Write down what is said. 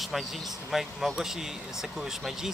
Małgosi Sekuły-Szmajdzińskiej.